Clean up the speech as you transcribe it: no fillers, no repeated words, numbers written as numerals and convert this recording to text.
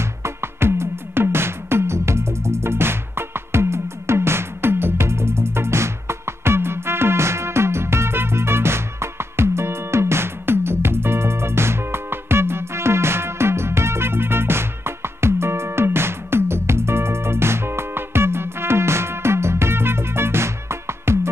(no speech)